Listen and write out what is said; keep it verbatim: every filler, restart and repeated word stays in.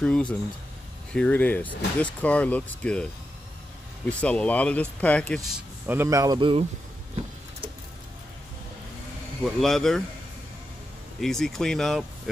Cruise, and here it is. This car looks good. We sell a lot of this package on the Malibu with leather, easy cleanup.